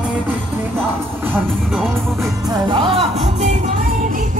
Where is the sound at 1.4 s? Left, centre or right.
Centre.